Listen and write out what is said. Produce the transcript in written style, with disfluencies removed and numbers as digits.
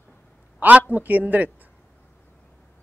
आत्मकेंद्रित।